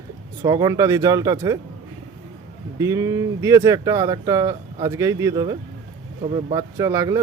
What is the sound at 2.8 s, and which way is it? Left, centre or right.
Speech, centre.